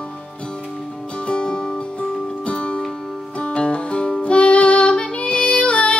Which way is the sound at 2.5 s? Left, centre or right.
Left.